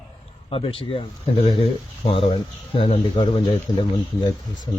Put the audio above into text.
അപേക്ഷിക്കുകയാണ്. എന്റെ പേര് മാധവൻ. ഞാൻ അന്തിക്കാട് പഞ്ചായത്തിന്റെ മുൻ പഞ്ചായത്ത് പ്രസിഡന്റ്.